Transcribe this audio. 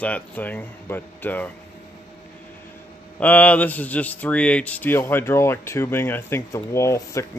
That thing, but this is just 3/8 steel hydraulic tubing. I think the wall thickness.